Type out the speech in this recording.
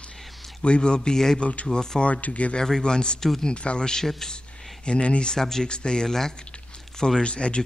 We will be able to afford to give everyone student fellowships in any subjects they elect. Fuller's